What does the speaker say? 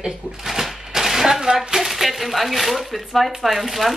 Echt gut. Dann war KitKat im Angebot für 2,22.